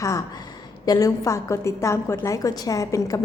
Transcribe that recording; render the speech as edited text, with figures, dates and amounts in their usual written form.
ค่ะ อย่าลืมฝากกดติดตามกดไลค์กดแชร์เป็นกำ